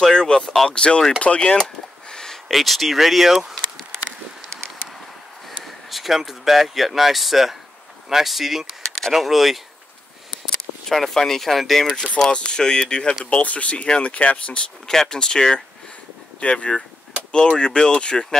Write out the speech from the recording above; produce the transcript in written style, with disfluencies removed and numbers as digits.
Player with auxiliary plug-in, HD radio. As you come to the back, you got nice seating. I don't really trying to find any kind of damage or flaws to show you. You do have the bolster seat here on the captain's chair. You have your blower, your bilge, your